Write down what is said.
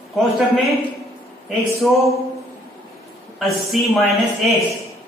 कोष्टक में 180 minus x.